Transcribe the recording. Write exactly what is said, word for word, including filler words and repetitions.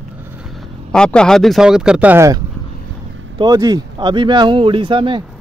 आपका हार्दिक स्वागत करता है। तो जी अभी मैं हूँ उड़ीसा में।